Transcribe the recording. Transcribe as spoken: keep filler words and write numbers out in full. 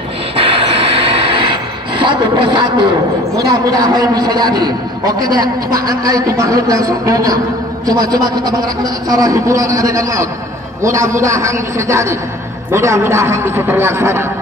Satu persatu, mudah-mudahan bisa jadi. Oke deh, coba angka itu makhluk yang satunya. Coba-coba kita menggerakkan acara hiburan adegan maut. Mudah-mudahan bisa jadi. Mudah-mudahan bisa terlaksana.